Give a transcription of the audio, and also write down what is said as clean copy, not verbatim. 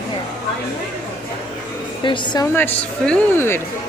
There's so much food.